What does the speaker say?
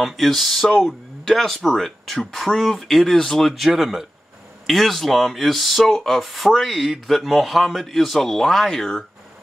Is so desperate to prove it is legitimate. Islam is so afraid that Muhammad is a liar.